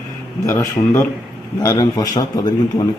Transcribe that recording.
যারা সুন্দর, গায়ের রং ফর্সা, তাদের কিন্তু অনেক।